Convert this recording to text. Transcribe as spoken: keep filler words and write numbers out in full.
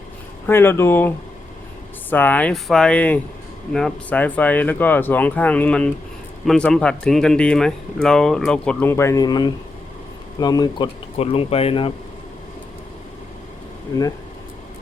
ให้เราดู สายไฟ นะครับ สายไฟแล้วก็สองข้างนี้มันมันสัมผัสถึงกันดีไหมเราเรากดลงไปนี่มัน เรามือกดกดลงไปนะครับ เห็นไหม